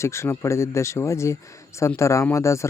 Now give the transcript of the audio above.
ಶಿಕ್ಷಣ ಪಡೆದಿದ್ದ ಶಿವಾಜಿ ಸಂತ ರಾಮದಾಸರ.